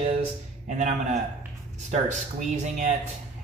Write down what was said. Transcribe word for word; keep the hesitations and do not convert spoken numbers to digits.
And then I'm gonna start squeezing it.